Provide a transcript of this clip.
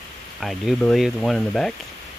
I do believe the one in the back.